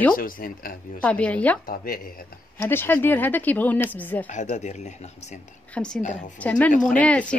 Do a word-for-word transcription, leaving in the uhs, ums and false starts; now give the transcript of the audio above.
جوز الهند آه bio. طبيعية. طبيعي هذا. هذا شحال داير هذا؟ كيبغيو الناس بزاف. هذا داير لي حنا خمسين درهم. خمسين درهم، آه، ثمن مناسب.